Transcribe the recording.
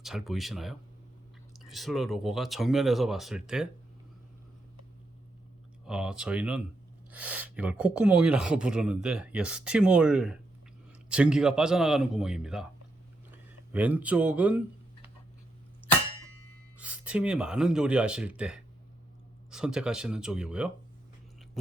잘 보이시나요? 휘슬러 로고가 정면에서 봤을 때 저희는 이걸 콧구멍이라고 부르는데 이게 steam hole, 증기가 빠져나가는 구멍입니다. 왼쪽은 스팀이 많은 요리하실 때 선택하시는 쪽이고요.